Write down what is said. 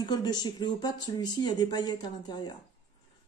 Nicole de chez Cléopâtre, celui-ci, il y a des paillettes à l'intérieur.